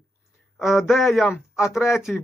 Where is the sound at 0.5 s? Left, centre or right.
Centre.